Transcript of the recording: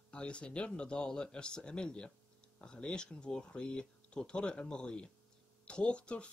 Agus i ndeireadh na dála, arsa Emelia, a ghléiscín mhór chroí, tabhair toradh ar mo ghuí. Tógtar.